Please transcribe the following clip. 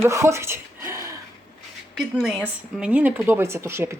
Виходить під низ. Мені не подобається те, що я під.